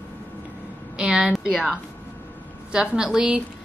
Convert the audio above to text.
And yeah, definitely.